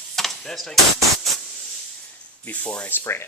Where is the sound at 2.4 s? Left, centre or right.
Left.